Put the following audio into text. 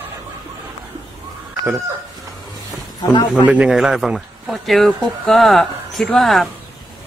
มันเป็นยังไงเล่าให้ฟังหน่อย พอเจอปุ๊บก็คิดว่า